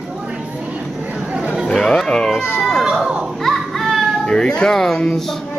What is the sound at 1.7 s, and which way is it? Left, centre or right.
Speech, centre.